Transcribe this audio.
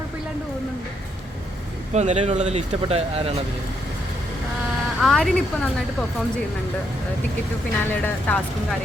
കുഴപ്പമില്ലാണ്ട് പോകുന്നുണ്ട്. ഇപ്പോൾ നിലവിലുള്ളതിൽ ഇഷ്ടപ്പെട്ട ആരാണ് അതിൽ? ആര്യൻ ഇപ്പോൾ നന്നായിട്ട് പെർഫോം ചെയ്യുന്നുണ്ട്. ടിക്കറ്റ് ഫിനാലയുടെ ടാസ്കും.